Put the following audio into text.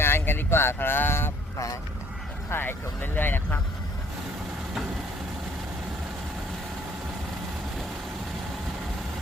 งานกันดีกว่าครับมา ถ่ายชมเรื่อยๆนะครับ